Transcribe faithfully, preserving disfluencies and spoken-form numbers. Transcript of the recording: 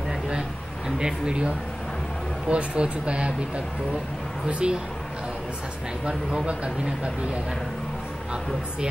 मेरा जो है hundred video post हो चुका है अभी तक, तो खुशी है और सब्सक्राइबर भी होगा कभी ना कभी अगर आप लोग शेयर।